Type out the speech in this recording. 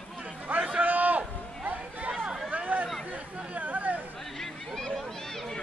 Allez, Chalon.